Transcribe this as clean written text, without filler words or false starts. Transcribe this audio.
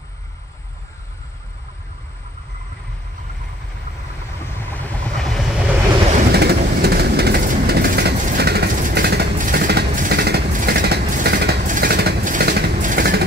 (no speech)